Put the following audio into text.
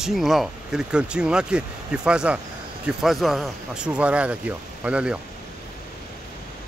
Lá, ó, aquele cantinho lá que faz a chuvarada aqui, ó. Olha ali, ó.